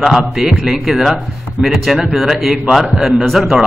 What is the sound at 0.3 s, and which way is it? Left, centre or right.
Speech, centre.